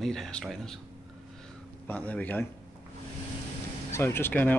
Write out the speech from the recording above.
Need hair straighteners, but there we go. So just going out.